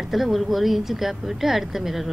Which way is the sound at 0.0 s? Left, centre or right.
Centre.